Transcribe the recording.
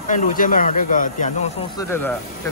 摁住界面上这个点动松丝这个。